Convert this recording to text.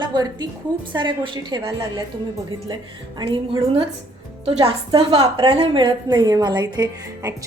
वरती खूप साऱ्या गोष्टी ठेवायला लागल्या, तुम्ही बघितलंय, आणि म्हणूनच तो जास्त वापरायला मिळत नाही आहे मला इथे.